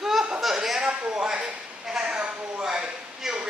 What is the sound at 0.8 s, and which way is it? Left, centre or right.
A woman's voice, right.